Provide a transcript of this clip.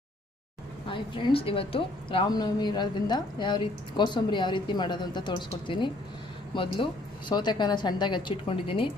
Hi friends, ಇವತ್ತು ರಾಮನವಮಿ ಇರೋದ್ರಿಂದ ಯಾವ ರೀತಿ ಕೋಸಂಬರಿ ಯಾವ ರೀತಿ ಮಾಡೋದು ಅಂತ ತೋರಿಸ್ಕೊಡ್ತೀನಿ. ಮೊದಲು ಸೌತೆಕಾಯಿನ ಸಣ್ಣದಾಗಿ ಹಚ್ಚಿಟ್ಕೊಂಡಿದ್ದೀನಿ.